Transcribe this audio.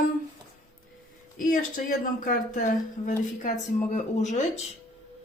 I jeszcze jedną kartę weryfikacji mogę użyć.